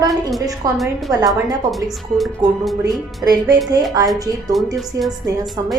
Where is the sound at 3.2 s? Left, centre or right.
Centre.